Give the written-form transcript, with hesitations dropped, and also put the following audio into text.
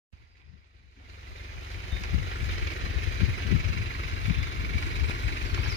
(no speech)